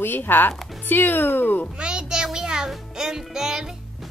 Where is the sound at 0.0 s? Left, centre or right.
Left.